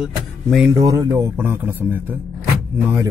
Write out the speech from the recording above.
Main door open ആക്കുന്ന സമയത്ത് 4.